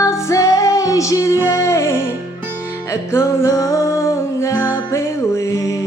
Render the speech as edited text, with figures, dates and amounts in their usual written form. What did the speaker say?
စိတ်ရှိတဲ့အကုန်လုံးငါပေးဝေ။